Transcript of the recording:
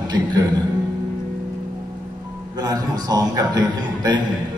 เก่งเกินอะ เวลาที่หนูซ้อมกับเพลงที่หนูเต้น